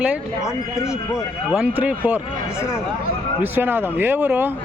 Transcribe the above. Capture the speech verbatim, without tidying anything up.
Eight One three four. One three four. Viswanatham. ఏ ఊరు?